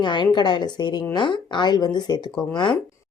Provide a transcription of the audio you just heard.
Iron கடாயில் செய்கிறீங்கன்னா oil வந்து சேர்த்துக்கோங்க.